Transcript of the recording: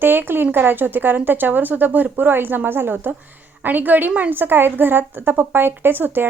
ते क्लीन करायचे होते, कारण त्याच्यावर सुद्धा भरपूर ऑइल जमा झालं होतं. आणि गडी माणसं काय आहेत घरात, आता पप्पा एकटेच होते.